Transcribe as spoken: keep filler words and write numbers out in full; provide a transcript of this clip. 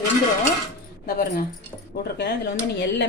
வெந்துடும். இந்த பாருங்கள், போட்டிருக்கேன். இதில் வந்து நீங்கள் எல்லாமே.